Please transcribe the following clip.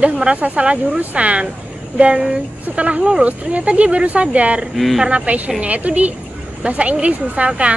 Merasa salah jurusan dan setelah lulus ternyata dia baru sadar karena passionnya itu di bahasa Inggris misalkan.